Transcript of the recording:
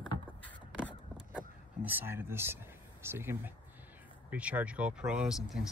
On the side of this, so you can recharge GoPros and things.